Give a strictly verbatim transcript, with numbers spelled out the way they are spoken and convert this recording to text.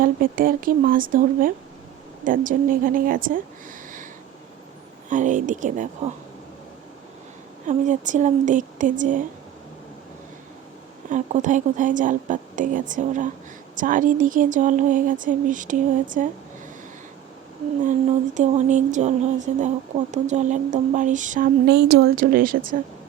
জাল পেতে আর কি মাছ ধরবে, তার জন্য এখানে গেছে। আর এইদিকে দেখো, আমি যাচ্ছিলাম দেখতে যে আর কোথায় কোথায় জাল পাততে গেছে ওরা। চারিদিকে জল হয়ে গেছে, বৃষ্টি হয়েছে, নদীতে অনেক জল হয়েছে। দেখো কত জল, একদম বাড়ির সামনেই জল চলে এসেছে।